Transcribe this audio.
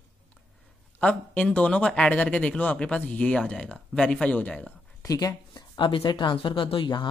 अब इन दोनों को ऐड करके देख लो, आपके पास ये आ जाएगा, वेरीफाई हो जाएगा, ठीक है। अब इसे ट्रांसफर कर दो यहाँ।